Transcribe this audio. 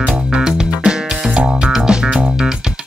(no speech)